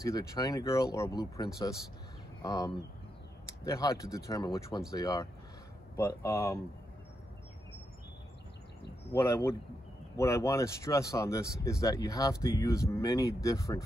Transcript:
Either China Girl or Blue Princess. They're hard to determine which ones they are, but what I want to stress on this is that you have to use many different